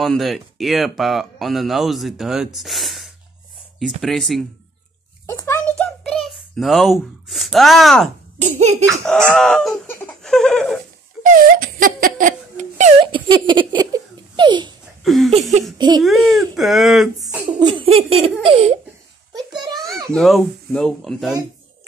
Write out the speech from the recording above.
On the ear, but on the nose it hurts. He's pressing. It's fine, you can press. No. Ah! Ah! It hurts. Put it on. No, no, I'm done.